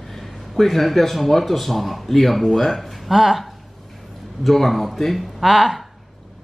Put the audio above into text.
Quelli che mi piacciono molto sono Ligabue, Jovanotti.